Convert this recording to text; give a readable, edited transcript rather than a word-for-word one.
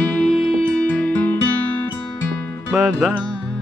まだ。